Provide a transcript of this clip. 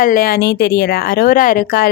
இல்லையானே தெரியலை, அரோரா இருக்கா.